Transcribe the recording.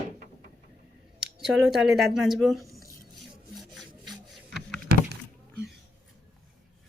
চলো তাহলে দাঁত মাজবো।